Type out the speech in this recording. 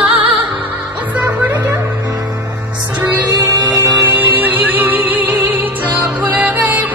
What's that word again? Street up where they